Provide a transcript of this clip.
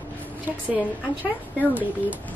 Jackson, I'm trying to film, baby.